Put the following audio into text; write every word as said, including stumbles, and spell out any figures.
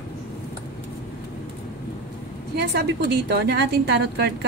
Sinasabi po dito na ating tarot card.